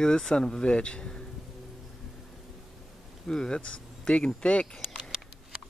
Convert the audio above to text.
Look at this son of a bitch. Ooh, that's big and thick.